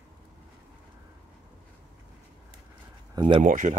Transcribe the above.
And then what should